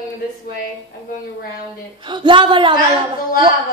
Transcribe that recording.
This way. I'm going around it. Lava, lava, lava. The lava.